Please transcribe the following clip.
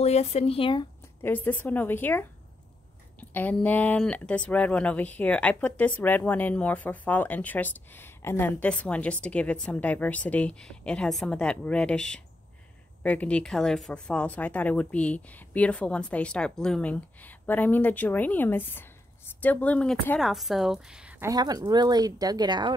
Coleus in here. There's this one over here, and then this red one over here. I put this red one in more for fall interest, and then this one just to give it some diversity. It has some of that reddish burgundy color for fall, so I thought it would be beautiful once they start blooming. But I mean, the geranium is still blooming its head off, so I haven't really dug it out.